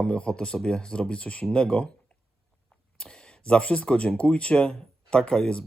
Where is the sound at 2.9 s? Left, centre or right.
Centre.